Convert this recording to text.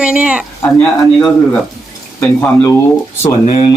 ไหมเนี่ย อันนี้ก็คือแบบเป็นความรู้ส่วนหนึ่ง